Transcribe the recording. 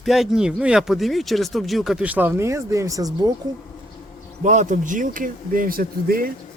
5 днів. Ну, я подимів, через то бджілка пішла вниз, дивимося збоку. Багато бджілки, дивимося туди.